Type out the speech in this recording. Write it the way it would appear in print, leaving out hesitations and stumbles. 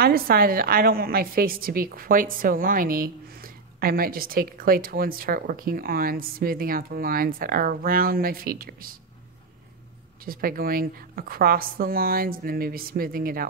I decided I don't want my face to be quite so liney. I might just take a clay tool and start working on smoothing out the lines that are around my features. Just by going across the lines and then maybe smoothing it out.